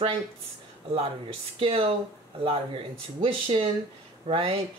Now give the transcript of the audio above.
Strengths, a lot of your skill, a lot of your intuition, right?